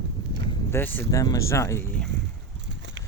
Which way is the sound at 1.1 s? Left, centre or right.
Left.